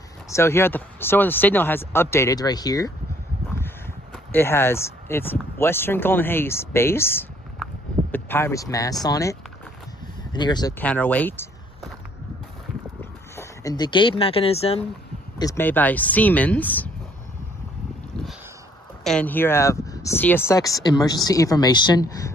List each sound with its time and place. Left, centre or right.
0.3 s speech: centre
10.8 s speech: centre
13.0 s speech: centre
15.3 s speech: centre
19.0 s speech: centre